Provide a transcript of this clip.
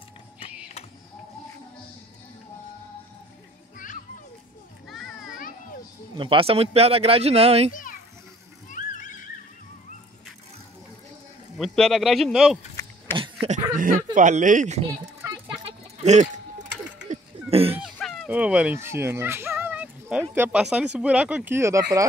Não passa muito perto da grade não, hein? Muito perto da grade não. Falei. Ô, Valentina. Aí tem que passar nesse buraco aqui, ó, da praça.